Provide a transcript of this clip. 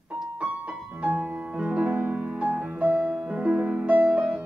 (no speech)